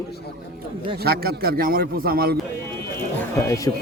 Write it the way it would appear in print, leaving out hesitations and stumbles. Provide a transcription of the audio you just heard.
সাক্ষাৎকার কি আমার পোষা মাল।